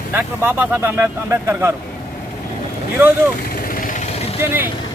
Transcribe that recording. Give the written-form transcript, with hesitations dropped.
Doctor Babasaheb Ambedkar గారు. ఈరోజు విద్యని